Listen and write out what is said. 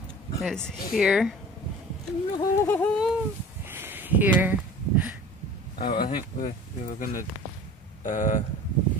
It's here. No. Here. Oh, I think we were gonna.